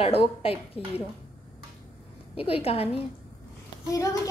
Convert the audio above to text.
लड़ोक type के hero. ये कोई कहानी है? हीरो भी।